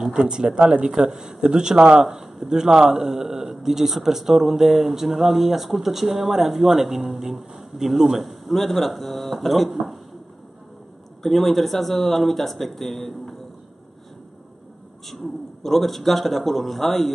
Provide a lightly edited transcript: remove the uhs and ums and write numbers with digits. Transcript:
Intențiile tale, adică te duci la DJ Superstore, unde în general ei ascultă cele mai mari avioane din lume. Nu e adevărat. Adică, pe mine mă interesează anumite aspecte. Și Robert și Gașca de acolo, Mihai.